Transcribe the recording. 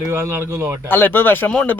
വിവാഹം നടക്കുന്നു നോട്ടെ. അല്ല, ഇപ്പൊ വിഷമമുണ്ട്.